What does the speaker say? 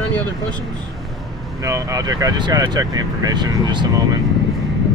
Any other questions? No, Aldrich, I just gotta check the information in just a moment.